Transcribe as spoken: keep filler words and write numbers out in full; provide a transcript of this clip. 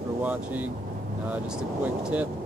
For watching. Uh, just a quick tip.